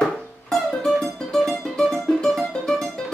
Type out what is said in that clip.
(no speech)